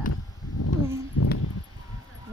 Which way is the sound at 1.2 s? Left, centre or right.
Left.